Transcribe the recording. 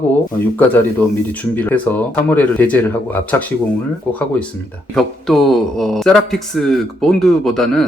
유가자리도 미리 준비를 해서 3월에를 배제를 하고 압착 시공을 꼭 하고 있습니다. 벽도 세라픽스 본드보다는